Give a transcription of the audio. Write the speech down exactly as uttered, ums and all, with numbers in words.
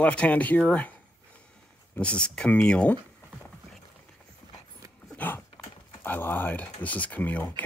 Left hand here. This is Camille. I lied. This is Camille.